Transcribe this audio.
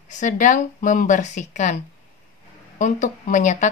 Sedang membersihkan. Untuk menyatakan.